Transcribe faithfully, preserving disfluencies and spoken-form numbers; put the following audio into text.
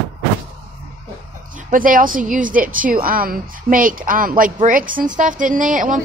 But they also used it to um, make um, like bricks and stuff, didn't they, at one